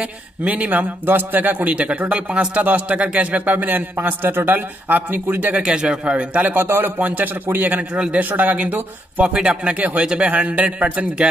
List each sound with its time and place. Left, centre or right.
0.4 s a man's voice: right
5.6 s speech: centre
6.5 s a man's voice: right
7.0 s a man's voice: right
9.8 s a man's voice: right